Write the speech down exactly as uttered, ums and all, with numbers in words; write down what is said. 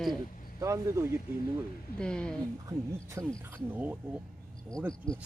딴 데도 이렇게 있는 거예요. 네. 한 이천, 한 오, 오, 오백쯤.